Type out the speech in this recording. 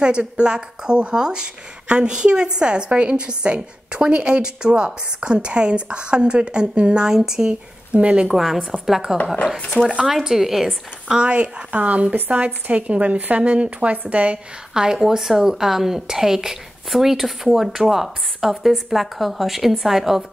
Black cohosh, and here it says, very interesting, 28 drops contains 190 milligrams of black cohosh. So what I do is I, besides taking Remifemin twice a day, I also take 3 to 4 drops of this black cohosh inside of